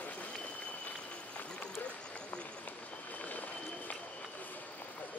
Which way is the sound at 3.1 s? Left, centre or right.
Left.